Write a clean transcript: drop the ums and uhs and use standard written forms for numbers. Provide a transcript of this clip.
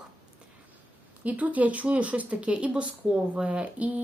І тут я чую щось таке і бускове, і